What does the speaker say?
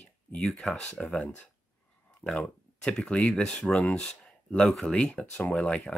UKAS event. Now, typically this runs locally at somewhere like